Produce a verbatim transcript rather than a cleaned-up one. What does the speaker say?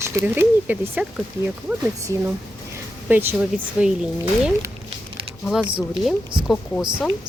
чотири гривні п'ятдесят копійок в одну ціну. Печиво від своєї лінії, в глазурі з кокосом.